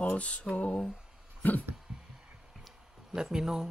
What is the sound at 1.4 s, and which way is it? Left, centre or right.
Speech, left.